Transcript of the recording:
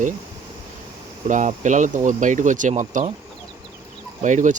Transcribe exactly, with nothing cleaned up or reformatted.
ఇప్పుడు ఆ పిల్లలు బయటకు వచ్చే మొత్తం బయటకు వచ్చి.